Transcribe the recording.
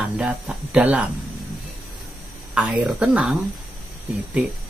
Anda tak dalam. Air tenang, titik.